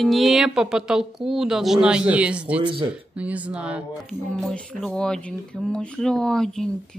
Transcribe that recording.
Не по потолку должна ездить. Ну, не знаю. Мой сладенький, мой сладенький.